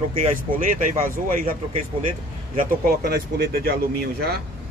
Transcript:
Troquei a espoleta, aí vazou, aí já troquei a espoleta. Já tô colocando a espoleta de alumínio já.